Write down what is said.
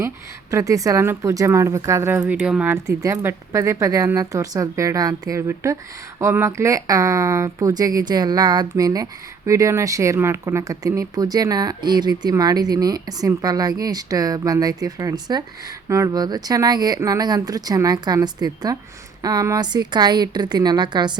ಪ್ರತಿ ಸಲನೂ ಪೂಜೆ ಮಾಡಬೇಕಾದ್ರೆ ವೀಡಿಯೋ ಮಾಡ್ತಿದ್ದೆ, ಬಟ್ ಪದೇ ಪದೇ ಅದನ್ನ ತೋರ್ಸೋದು ಬೇಡ ಅಂತ ಹೇಳ್ಬಿಟ್ಟು ಒಮ್ಮಕ್ಳೇ ಪೂಜೆ ಗೀಜೆ ಎಲ್ಲ ಆದಮೇಲೆ ವಿಡಿಯೋನ ಶೇರ್ ಮಾಡ್ಕೊಳಕತ್ತೀನಿ. ಪೂಜೆನ ಈ ರೀತಿ ಮಾಡಿದ್ದೀನಿ, ಸಿಂಪಲ್ಲಾಗಿ ಇಷ್ಟು ಬಂದೈತಿ ಫ್ರೆಂಡ್ಸ್, ನೋಡ್ಬೋದು. ಚೆನ್ನಾಗಿ ನನಗಂತೂ ಚೆನ್ನಾಗಿ ಕಾಣಿಸ್ತಿತ್ತು. ಅಮಾವಾಸ್ಯೆ ಕಾಯಿ ಇಟ್ಟಿರ್ತೀನಲ್ಲ ಕಳಸ.